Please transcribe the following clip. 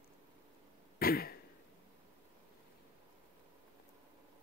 (no speech)